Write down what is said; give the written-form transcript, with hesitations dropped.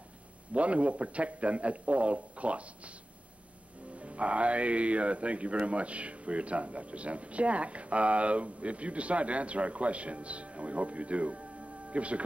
One who will protect them at all costs. I thank you very much for your time, Dr. Senft. Jack. If you decide to answer our questions, and we hope you do, give us a call.